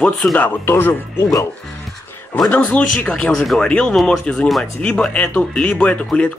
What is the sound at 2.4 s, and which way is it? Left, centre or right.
Speech, left.